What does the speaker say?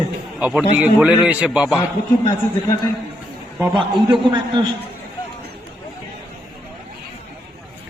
অপরদিকে গোলে রয়েছে বাবা। প্রথম ম্যাচে যেখানে বাবা এইরকম একটা।